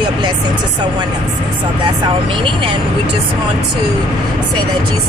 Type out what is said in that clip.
A blessing to someone else. And so that's our meaning, and we just want to say that Jesus